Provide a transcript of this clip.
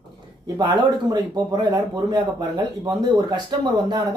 இப்போ அளவெடுக்கும் முறைக்கு போக போகிறோம். எல்லாரும் பொறுமையாக பாருங்கள். இப்போ வந்து ஒரு கஸ்டமர் வந்தாங்க.